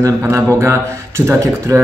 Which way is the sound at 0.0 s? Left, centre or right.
Right.